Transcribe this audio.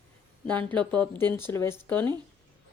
దాంట్లో పోపు దినుసులు వేసుకొని.